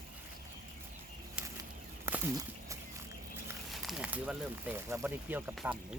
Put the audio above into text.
เนี่ยถือว่าเริ่มแตกแล้ว บ่ได้เกี่ยวกับต่ำเลย